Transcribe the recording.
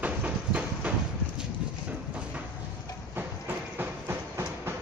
(no speech)